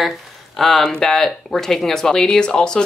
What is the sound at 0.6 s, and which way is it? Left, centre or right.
Speech, centre.